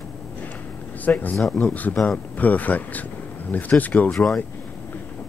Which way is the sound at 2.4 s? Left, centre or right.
Left.